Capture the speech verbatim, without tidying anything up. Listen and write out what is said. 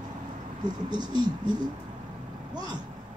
Let's eat, nigga. Why?